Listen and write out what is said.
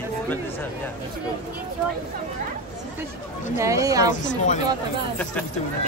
Nee, ja,